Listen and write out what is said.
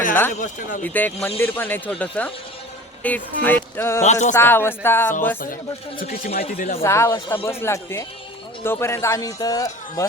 इथे एक मंदिर पण आहे छोटस. 6 वाजता बस. चुकीची माहिती दिल्या. 6 वाजता बस लागते, तोपर्यंत आम्ही इथं बस.